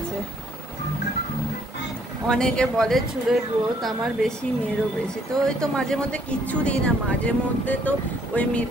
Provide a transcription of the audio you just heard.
অনেকে বলে চুলের গ্রোথ আমার বেশি, মেয়েরও বেশি, তো ওই তো মাঝে মধ্যে কিচ্ছু দিই না, মাঝে মধ্যে তো ওই।